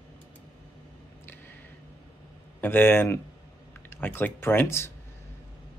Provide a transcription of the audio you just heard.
And then I click print.